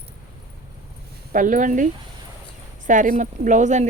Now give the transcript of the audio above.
పళ్ళు అండి. శారీ మొత్తం బ్లౌజ్ అండి.